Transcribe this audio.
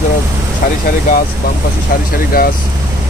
সারি সারি গাছ, বাম পাশে সারি সারি গাছ।